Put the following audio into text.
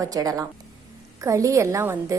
வச்சிடலாம். களி எல்லாம் வந்து.